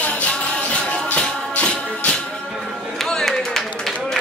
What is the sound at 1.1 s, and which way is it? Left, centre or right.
Music, left.